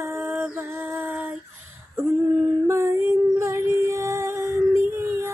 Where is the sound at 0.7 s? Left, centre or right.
Right.